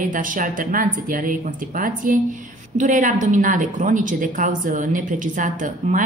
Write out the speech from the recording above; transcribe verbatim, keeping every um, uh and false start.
Dar și alternanțe diaree-constipație, dureri abdominale cronice de cauză neprecizată, mai